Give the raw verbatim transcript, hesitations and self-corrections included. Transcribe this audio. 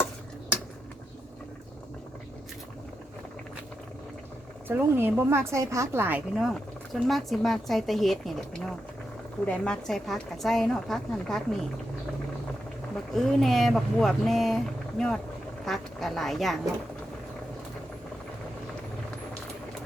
สลุงนี่บ่มักใส่ผักหลายพี่น้อง ส่วนมากสิมักใส่แต่เห็ดนี่แหละพี่น้อง ผู้ใดมักใส่ผักก็ใส่เนาะผักนั่นผักนี่ บักอื้อแน่บักบวบแน่ยอดผักก็หลายอย่างเนาะ